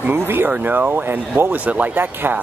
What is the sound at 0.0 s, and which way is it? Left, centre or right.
Speech, right.